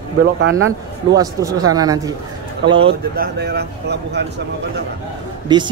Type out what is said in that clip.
Belok kanan, luas terus ke sana nanti. Kalau Jeddah daerah pelabuhan sama bandara. Di